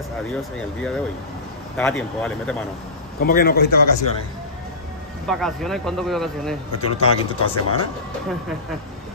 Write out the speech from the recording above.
A Dios en el día de hoy. Estás a tiempo, dale, mete mano. ¿Cómo que no cogiste vacaciones? ¿Vacaciones? ¿Cuándo cogí vacaciones? Pues tú no estás aquí toda la semana.